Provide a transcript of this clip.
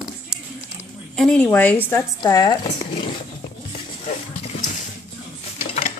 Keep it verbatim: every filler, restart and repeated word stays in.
And anyways, that's that.